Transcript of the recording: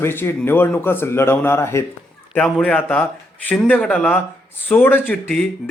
निवडणूकच लढवणार आहेत. त्यामुळे आता शिंदे गटाला सोडचिठ्ठी.